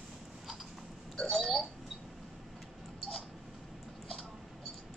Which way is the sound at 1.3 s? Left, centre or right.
Centre.